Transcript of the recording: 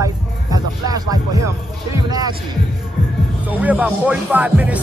As a flashlight for him. Didn't even ask me. So we're about 45 minutes.